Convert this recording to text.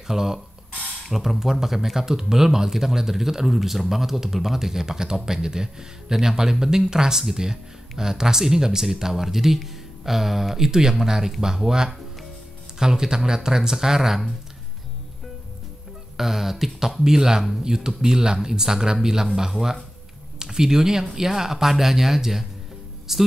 Kalau perempuan pakai makeup tuh tebel banget, kita ngeliat dari dekat, aduh, aduh, serem banget kok tebel banget ya, kayak pakai topeng gitu ya. Dan yang paling penting trust gitu ya. Trust ini nggak bisa ditawar. Jadi itu yang menarik bahwa kalau kita ngeliat tren sekarang, TikTok bilang, YouTube bilang, Instagram bilang bahwa videonya yang ya apa adanya aja.